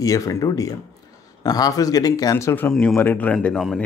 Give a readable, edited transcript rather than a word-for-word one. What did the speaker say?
EF into dm. Now half is getting cancelled from numerator and denominator.